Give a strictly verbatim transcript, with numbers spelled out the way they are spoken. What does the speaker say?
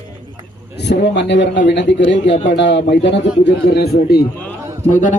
सर्व मान्यवरांना विनंती करेल की आपण अ, मैदानाचं पूजन करण्यासाठी मैदाना.